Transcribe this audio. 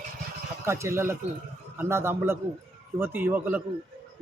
అక్క చెల్లెళ్లకు, అన్నదమ్ములకు, యువతి యువకులకు.